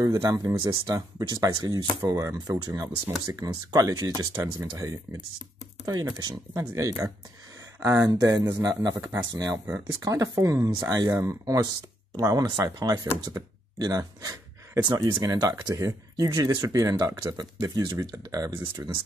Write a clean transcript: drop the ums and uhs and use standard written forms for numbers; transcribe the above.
The dampening resistor, which is basically used for filtering out the small signals. Quite literally, it just turns them into heat. It's very inefficient. There you go. And then there's another capacitor on the output. This kind of forms a almost, like I want to say a pi filter, but you know, it's not using an inductor here. Usually this would be an inductor, but they've used a resistor in this.